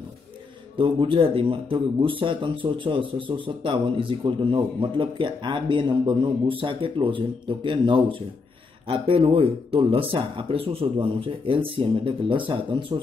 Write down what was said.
તો ગુજરાતીમાં તો કે ગુસ્સા 306 657 is equal to 9, મતલબ કે આ બે નંબરનો ગુસ્સા કેટલો છે? તો કે 9 છે. આપેલ હોય તો લસા આપણે શું શોધવાનું છે? એલસીએમ, એટલે કે લસા 300.